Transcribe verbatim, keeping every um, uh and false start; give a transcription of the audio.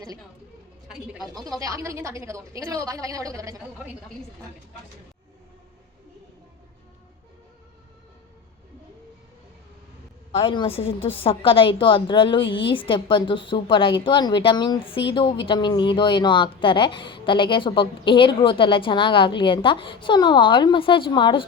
Oil massage ಅಂತೂ ಸಕ್ಕತ್ತಾಗಿತ್ತು. ಅದರಲ್ಲೂ ಈ ಸ್ಟೆಪ್ ಅಂತೂ ಸೂಪರ್ ಆಗಿತ್ತು. ಆ್ಯಂಡ್ ವಿಟಮಿನ್ ಸಿದು, ವಿಟಮಿನ್ ಇದೋ ಏನೋ ಹಾಕ್ತಾರೆ ತಲೆಗೆ, ಸ್ವಲ್ಪ ಹೇರ್ ಗ್ರೋತ್ ಎಲ್ಲ ಚೆನ್ನಾಗಾಗಲಿ ಅಂತ. ಸೊ ನಾವು ಆಯಿಲ್ ಮಸಾಜ್ ಮಾಡಿಸ್.